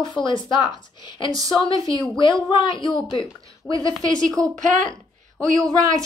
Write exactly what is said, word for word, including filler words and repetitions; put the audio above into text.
Is that? And some of you will write your book with a physical pen, or you'll write